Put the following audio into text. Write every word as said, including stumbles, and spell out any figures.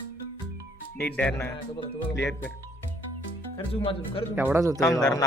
नीट धर ना. तो बघ, तो बघ. क्लिअर कर. खरं झूम अजून, खरं झूम. तेवढाच होतोय. थांब जरा.